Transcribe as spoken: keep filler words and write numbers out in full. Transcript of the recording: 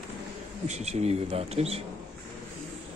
Musicie mi wybaczyć.